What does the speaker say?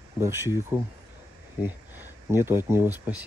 Борщевиком, и нету от него спасения.